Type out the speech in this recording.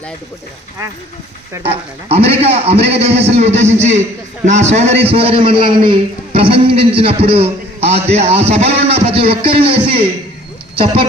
America దేశస్తులను ఉద్దేశించి నా సోదరి సోదరి మండలాన్ని ప్రసంగించినప్పుడు ఆ సభలో ఉన్న ప్రతి ఒక్కరు వేసి చప్పట్లు.